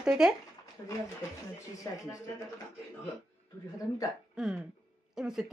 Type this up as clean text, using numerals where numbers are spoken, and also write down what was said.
といて。とりあえずこっちの小さいやつにしてみようか。うわ、鳥肌みたい。うん。え、見せて。